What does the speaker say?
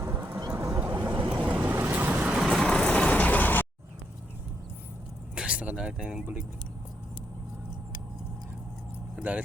Guys, nakadali tayo ng bulig. Nakadali.